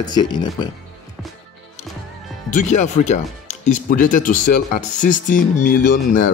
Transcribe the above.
Here in Epe. Dukia Africa is projected to sell at 60 million naira.